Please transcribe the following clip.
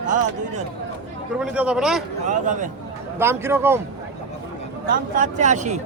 হ্যাঁ, দুই দাঁত। কুরবানি দেওয়া যাবে না? হ্যাঁ, যাবে। দাম কিরকম? দাম চাচ্ছে 80।